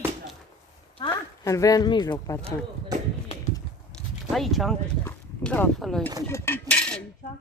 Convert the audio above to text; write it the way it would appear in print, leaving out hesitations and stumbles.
Ha? Îl vrea în mijloc, patron. Aici, încă. Da, fă aici. Aici.